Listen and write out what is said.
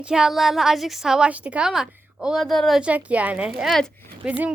Zekalarla azıcık savaştık ama o kadar olacak yani. Evet, bizim.